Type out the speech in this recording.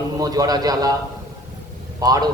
জরা জ্বালা পার।